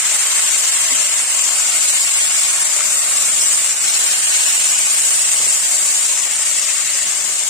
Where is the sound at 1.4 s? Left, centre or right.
Centre.